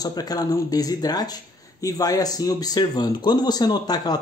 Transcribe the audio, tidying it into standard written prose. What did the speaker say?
Só para que ela não desidrate, e vai assim observando. Quando você notar que ela